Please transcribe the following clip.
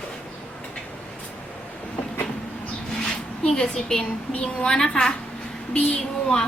นี่ก็สิเป็นบีงัวนะคะ บีงัว